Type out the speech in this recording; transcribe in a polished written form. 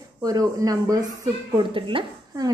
ഓരോ നമ്പേഴ്സ് കൊടുത്തിട്ടുള്ള. അങ്ങനെ.